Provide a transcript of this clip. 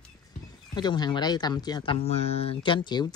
Nói chung hàng vào đây tầm trên triệu.